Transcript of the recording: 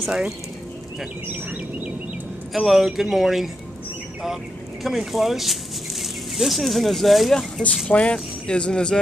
Sorry. Okay. Hello, good morning. Come in close. This is an azalea. This plant is an azalea.